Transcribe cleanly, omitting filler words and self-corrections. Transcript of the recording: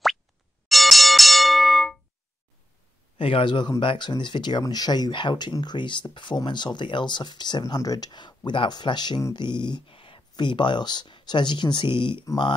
Hey guys, welcome back. So in this video I'm going to show you how to increase the performance of the ELSA 5700 without flashing the VBIOS. So as you can see, my